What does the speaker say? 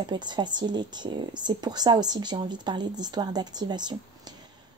peut être facile et que c'est pour ça aussi que j'ai envie de parler d'histoire d'activation.